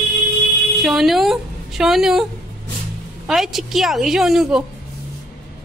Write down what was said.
सोनू सोनू, अरे चिक्की आ गई सोनू को।